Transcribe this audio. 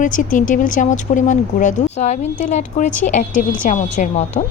করেছি 3 টেবিল চামচ পরিমাণ গুঁড়া দুধ, সয়াবিন তেল অ্যাড করেছি 1 টেবিল চামচের মতন।